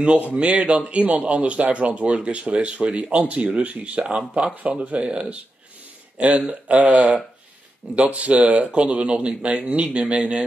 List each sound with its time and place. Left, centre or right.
0.0 s a man's voice: right